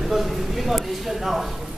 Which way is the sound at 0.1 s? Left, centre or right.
Centre.